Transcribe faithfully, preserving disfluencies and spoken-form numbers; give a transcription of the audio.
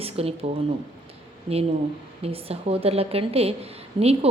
తీసుకుని పోవును. నేను నీ సహోదరుల కంటే నీకు.